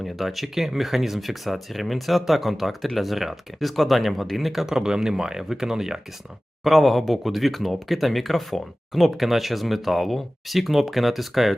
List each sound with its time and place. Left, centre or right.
0.0 s speech: centre
4.6 s speech: centre
6.7 s speech: centre